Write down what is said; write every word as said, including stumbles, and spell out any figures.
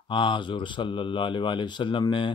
आ हज़ूर सल्लल्लाहु अलैहि वसल्लम ने।